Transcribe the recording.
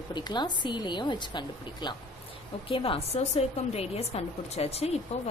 கண்டுபிடிக்கலாம், சிலையும் வச்சு கண்டுபிடிக்கலாம். ஓகேவா? ஸோ சர்க்கம் ரேடியஸ் கண்டுபிடிச்சாச்சு. இப்போ